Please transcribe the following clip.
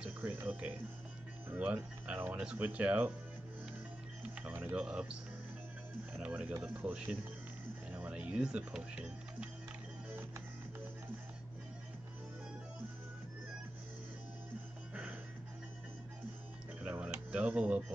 A crit. Okay. One, I don't want to switch out. I want to go ups, and I want to go the potion, and I want to use the potion. And I want to double up.